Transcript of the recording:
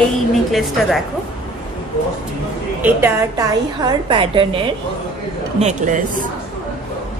এই নেকলেসটা দেখো, এটা টাইহার প্যাটার্নের নেকলেস।